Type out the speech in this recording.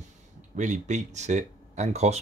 Really beats it and costs.